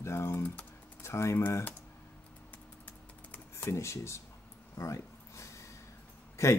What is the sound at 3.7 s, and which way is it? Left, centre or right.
Speech, left.